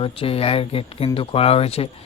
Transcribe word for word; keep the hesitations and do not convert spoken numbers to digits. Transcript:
হচ্ছে air gate কিন্তু করা হয়েছে।